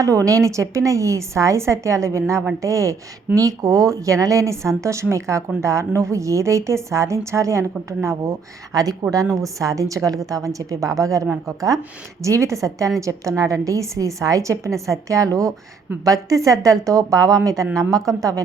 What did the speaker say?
నేను చెప్పిన ఈ సాయి సత్యాలు విన్నావంటే నీకు ఎనలేని సంతోషమే కాకుండా నువ్వు ఏదైతే సాధించాలి అనుకుంటున్నావో అది కూడా నువ్వు సాధించగలుగుతావని చెప్పి బాబాగారు మనకు ఒక జీవిత సత్యాన్ని చెప్తున్నాడండి. శ్రీ సాయి చెప్పిన సత్యాలు భక్తి శ్రద్ధలతో బాబా మీద నమ్మకంతో.